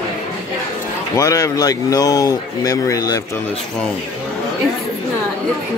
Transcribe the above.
Why do I have like no memory left on this phone? It's not.